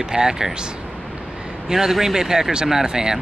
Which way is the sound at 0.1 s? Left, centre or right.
Centre.